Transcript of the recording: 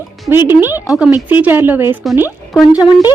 వీటిని ఒక మిక్సీ జార్లో వేసుకొని కొంచెం అంటే